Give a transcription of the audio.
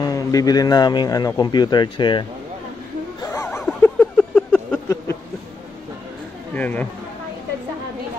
Bibili namin ano, computer chair. Yan, oh.